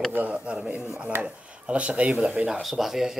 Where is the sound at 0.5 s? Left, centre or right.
Centre.